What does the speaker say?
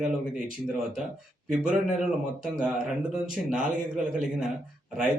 ఎకరాల వరకు ఇచ్చిన తర్వాత ఫిబ్రవరి నెలలో మొత్తంగా 2 నుంచి 4 ఎకరాలు కలిగిన రైతు.